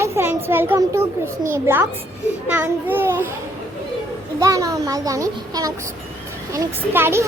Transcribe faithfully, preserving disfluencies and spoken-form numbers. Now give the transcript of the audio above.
Hi friends, welcome to Krishni Vlogs. நான் வந்து இதான் நான் மருதாணி. எனக்கு எனக்கு ஸ்டடி.